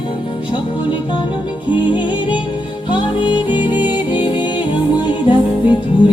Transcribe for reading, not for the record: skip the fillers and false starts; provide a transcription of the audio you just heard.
সকল কানন ঘেরে, হরে রে রে রে রে আমায় রাখবে ধরে।